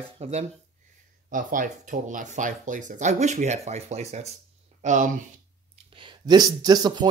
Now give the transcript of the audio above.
Of them. 5 total, not 5 playsets. I wish we had 5 playsets. This disappoints.